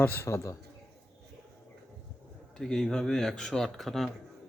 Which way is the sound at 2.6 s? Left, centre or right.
Centre.